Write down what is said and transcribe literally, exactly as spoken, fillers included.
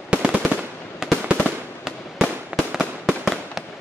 (no speech)